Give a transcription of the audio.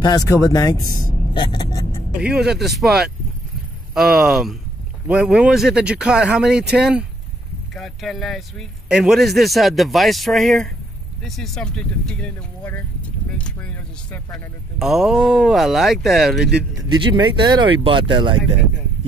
Past couple of nights. He was at the spot. When was it that you caught how many? 10? Got 10 last week. And what is this device right here? This is something to feel in the water to make sure it doesn't step on anything. Oh, I like that. Did you make that or you bought that like that?